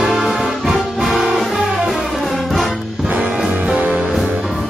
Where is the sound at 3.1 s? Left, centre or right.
Right.